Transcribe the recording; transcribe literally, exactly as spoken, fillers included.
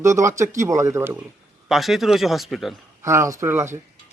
তো বাচ্চা কি বলা যেতে পারে বলুন? পাশেই তো রয়েছে হসপিটাল। হ্যাঁ, হসপিটাল আছে।